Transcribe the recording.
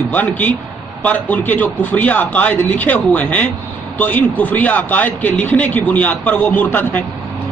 1 की पर उनके जो कुफरिया अकायद लिखे हुए हैं, तो इन कुफरिया अकायद के लिखने की बुनियाद पर वो मुर्तद हैं।